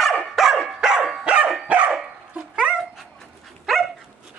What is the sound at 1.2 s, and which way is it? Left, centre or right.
Dog, right.